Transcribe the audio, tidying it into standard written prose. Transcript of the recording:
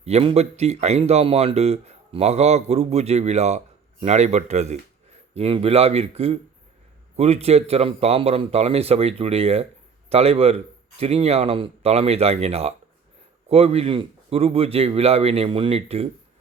85ஆம் ஆண்டு மகா குருபூஜை விழா நடைபெற்றது. இவ்விழாவிற்கு குருச்சேத்திரம் தாம்பரம் தலைமை சபைத்துடைய தலைவர் திருஞானம் தலைமை தாங்கினார். கோவிலின் குருபூஜை விழாவினை முன்னிட்டு.